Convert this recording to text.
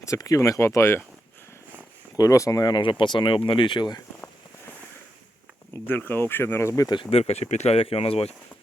Цепків не вистачає. Колеса, мабуть, вже пацани обналічили. Дирка взагалі не розбита, чи дирка, чи петля, як його назвати.